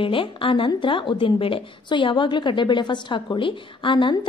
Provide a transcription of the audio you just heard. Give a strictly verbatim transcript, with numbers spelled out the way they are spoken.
ಆ ನಂತರ ಉದ್ದಿನಬೇಳೆ. ಸೊ ಯಾವಾಗಲೂ ಕಡಲೆಬೇಳೆ ಫಸ್ಟ್ ಹಾಕ್ಕೊಳ್ಳಿ, ಆ ನಂತರ.